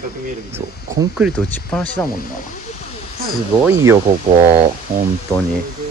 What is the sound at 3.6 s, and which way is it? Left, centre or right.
Speech, centre.